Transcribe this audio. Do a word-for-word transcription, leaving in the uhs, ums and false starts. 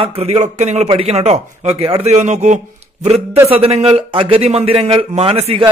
കൃതികളൊക്കെ നിങ്ങൾ പഠിക്കണം കേട്ടോ. ഓക്കെ, അടുത്ത ചോദ്യം നോക്കൂ. വൃദ്ധസദനങ്ങൾ, അഗതി മന്ദിരങ്ങൾ, മാനസിക